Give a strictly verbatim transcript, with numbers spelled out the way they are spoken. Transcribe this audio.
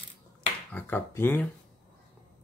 A capinha.